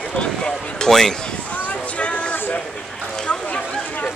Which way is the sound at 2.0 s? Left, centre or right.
Left.